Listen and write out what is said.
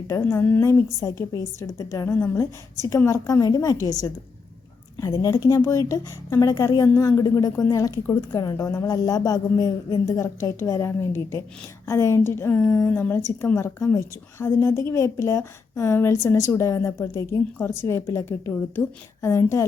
നന്നായി മിക്സാക്കിയ പേസ്റ്റ് എടുത്തിട്ടാണ് നമ്മൾ ചിക്കൻ വറുക്കാൻ വേണ്ടി മാറ്റി വെച്ചത്. അതിന്റെ ഇടയ്ക്ക് ഞാൻ പോയിട്ട് നമ്മുടെ കറി ഒന്ന് അങ്ങോട്ടും ഇങ്ങോട്ടൊക്കെ ഒന്ന് ഇളക്കി കൊടുക്കണുണ്ടോ, നമ്മളെല്ലാ ഭാഗവും വെന്ത് കറക്റ്റായിട്ട് വരാൻ വേണ്ടിയിട്ട്. അത് കഴിഞ്ഞിട്ട് നമ്മൾ ചിക്കൻ വറുക്കാൻ വെച്ചു. അതിനകത്തേക്ക് വേപ്പില, വെളിച്ചെണ്ണ ചൂടായി വന്നപ്പോഴത്തേക്കും കുറച്ച് വേപ്പിലൊക്കെ ഇട്ട് കൊടുത്തു. അത് കഴിഞ്ഞിട്ട്.